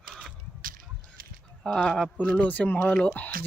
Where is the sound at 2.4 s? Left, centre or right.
Left.